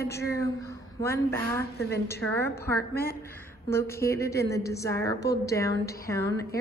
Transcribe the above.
Bedroom, one bath, the Ventura apartment located in the desirable downtown.